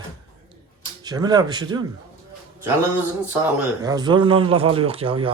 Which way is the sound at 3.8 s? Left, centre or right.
Centre.